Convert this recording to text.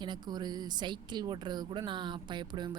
எனக்கு ஒரு சைக்கிள் ஓட்டுறது கூட நான் பயப்படுவேன்.